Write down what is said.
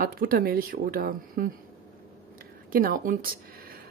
Art Buttermilch oder genau, und